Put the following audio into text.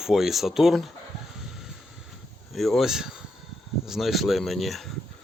Фої Сатурн. І ось знайшли мені.